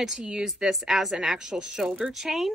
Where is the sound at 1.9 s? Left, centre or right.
Right.